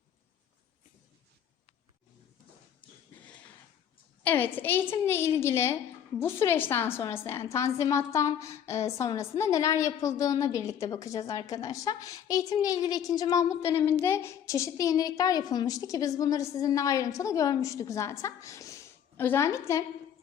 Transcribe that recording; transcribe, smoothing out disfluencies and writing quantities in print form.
Evet, eğitimle ilgili bu süreçten sonrasında, yani Tanzimat'tan sonrasında neler yapıldığına birlikte bakacağız arkadaşlar. Eğitimle ilgili 2. Mahmut döneminde çeşitli yenilikler yapılmıştı ki biz bunları sizinle ayrıntılı görmüştük zaten. Özellikle